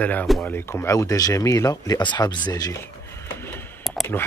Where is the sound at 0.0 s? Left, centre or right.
Centre.